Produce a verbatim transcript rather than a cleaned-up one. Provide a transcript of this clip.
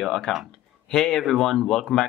Your account. Hey everyone, welcome back.